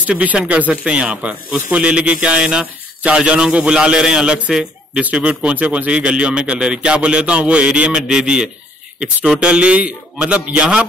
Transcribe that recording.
Distribution कर सकते हैं यहाँ पर। उसको ले लेके क्या है ना, चार जनों को बुला ले रहे हैं अलग से, डिस्ट्रीब्यूट कौन से कौन से की गलियों में कर ले रहे हैं। क्या बोले तो वो एरिया में दे दिए। It's totally मतलब यहाँ।